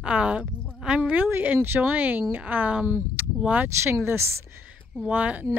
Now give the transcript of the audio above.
I'm really enjoying watching this one.